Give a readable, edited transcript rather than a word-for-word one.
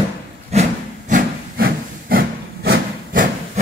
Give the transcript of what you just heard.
(no speech)